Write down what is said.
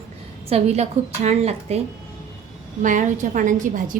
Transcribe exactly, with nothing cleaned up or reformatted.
चवीला खूप छान लागते. मायाळूच्या पानांची भाजी.